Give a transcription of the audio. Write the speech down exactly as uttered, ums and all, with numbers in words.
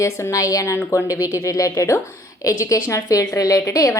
ఉన్నాయి అని అనుకోండి, వీటి related, educational field related ఏమైనా.